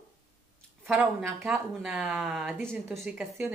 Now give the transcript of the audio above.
Farò una disintossicazione.